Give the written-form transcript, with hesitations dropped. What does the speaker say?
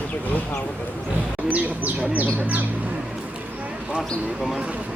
นี่ครับแถวนี้ครับ ป้าสมีประมาณสัก